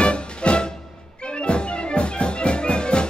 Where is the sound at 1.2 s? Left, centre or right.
Left.